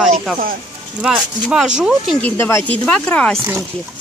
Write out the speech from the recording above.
Шариков. Два желтеньких давайте и два красненьких.